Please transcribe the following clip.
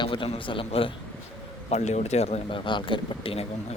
പറ്റുന്ന ഒരു സ്ഥലം പോലെ പള്ളിയോട് ചേർന്ന് കണ്ട ആൾക്കാർ പട്ടീനെയൊക്കെ ഒന്ന്.